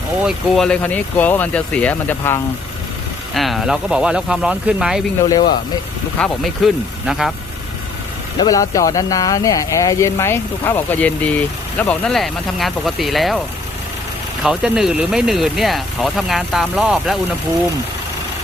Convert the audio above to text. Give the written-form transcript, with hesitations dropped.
โอ้ยกลัวเลยคราวนี้กลัวว่ามันจะเสียมันจะพัง เราก็บอกว่าแล้วความร้อนขึ้นไหมวิ่งเร็วๆอ่ะไม่ลูกค้าบอกไม่ขึ้นนะครับ แล้วเวลาจอดนานๆเนี่ยแอร์เย็นไหมลูกค้าบอกก็เย็นดี แล้วบอกนั่นแหละมันทำงานปกติแล้ว เขาจะหนืดหรือไม่หนืดเนี่ย เขาทำงานตามรอบและอุณหภูมิ